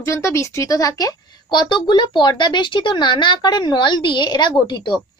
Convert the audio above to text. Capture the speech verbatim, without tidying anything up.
পর্যন্ত বিস্তৃত থাকে। কতকগুলো পর্দা বেষ্টিত নানা আকারের নল দিয়ে এরা গঠিত।